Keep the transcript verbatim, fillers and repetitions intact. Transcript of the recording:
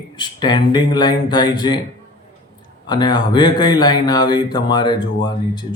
Standing line થાય છે અને હવે કઈ લાઈન આવે એ તમારે જોવાની છે.